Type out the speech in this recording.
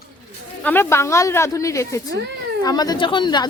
আমরা বাঙাল রাঁধুনি রেখেছি। আমাদের যখন।